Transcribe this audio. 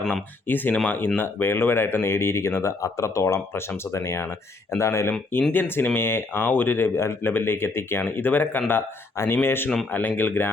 കാരണം ഈ സിനിമ ഇന്ന് വേൾഡ് വൈഡായിട്ട് നേടിയിരിക്കുന്നത് അത്രത്തോളം പ്രശംസ തന്നെയാണ്. എന്താണേലും ഇന്ത്യൻ സിനിമയെ ആ ഒരു ലെവലിലേക്ക് എത്തിക്കുകയാണ്. ഇതുവരെ കണ്ട അനിമേഷനും അല്ലെങ്കിൽ.